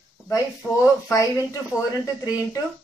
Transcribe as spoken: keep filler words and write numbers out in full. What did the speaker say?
By four five into four into three into.